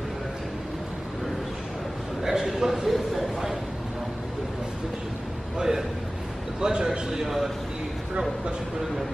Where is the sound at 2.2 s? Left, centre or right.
Centre.